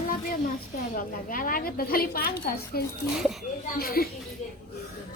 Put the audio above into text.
Tilapia মাছটা ভালো লাগে। আর আগে তো খালি পাঙ্কাশ খেয়েছি।